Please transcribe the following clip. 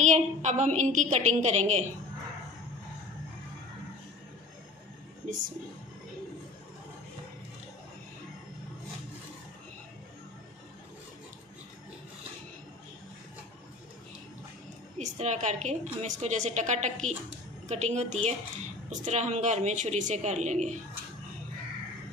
अब हम इनकी कटिंग करेंगे। इस तरह करके हम इसको जैसे टकाटक की कटिंग होती है उस तरह हम घर में छुरी से कर लेंगे।